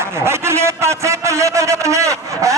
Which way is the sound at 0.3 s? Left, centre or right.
Right.